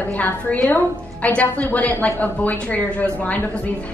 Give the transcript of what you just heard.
We have for you. I definitely wouldn't like avoid Trader Joe's wine because we've